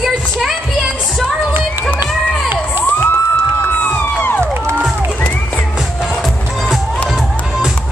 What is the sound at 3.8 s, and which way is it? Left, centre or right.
Crowd, left.